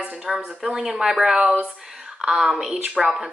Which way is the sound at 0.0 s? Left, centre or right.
Centre.